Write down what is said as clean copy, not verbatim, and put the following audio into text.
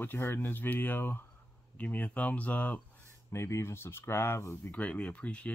What you heard in this video, give me a thumbs up, maybe even subscribe. It would be greatly appreciated.